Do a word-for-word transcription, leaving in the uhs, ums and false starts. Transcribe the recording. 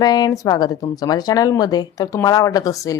Friend, स्वागत आहे तुमचं माझ्या चॅनलमध्ये. तर तुम्हाला वाटत असेल.